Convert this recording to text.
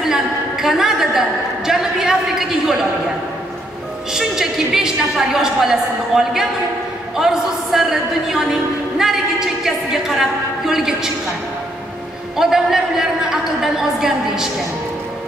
Bilan Kanadadan Janubiy Afrikaga yo'l olgan. Shunchaki 5 nafar yosh bolasini olgan u orzusi sari dunyoning narigi chekkasiga qarab yo'lga chiqqan. Odamlar ularni aqldan ozgan deyishgan.